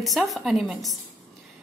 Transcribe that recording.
Of animals.